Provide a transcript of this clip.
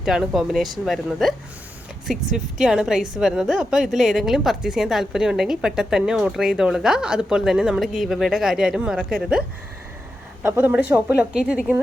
ആണ് കോമ്പിനേഷൻ വരുന്നത്. 650 ആണ് പ്രൈസ് വരുന്നത്. അപ്പോൾ ഇതിലേതെങ്കിലും പർച്ചേസ് ചെയ്യാൻ താല്പര്യമുണ്ടെങ്കിൽ പെട്ടെന്ന് തന്നെ ഓർഡർ ചെയ്തോളുക. അതുപോലെ തന്നെ നമ്മുടെ ഗീവ് അവേയുടെ കാര്യം ആരും മറക്കരുത്. അപ്പോൾ നമ്മുടെ ഷോപ്പ് ലൊക്കേറ്റ് ചെയ്തിരിക്കുന്നത്.